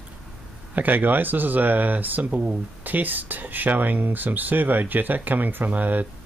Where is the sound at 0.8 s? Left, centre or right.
Right.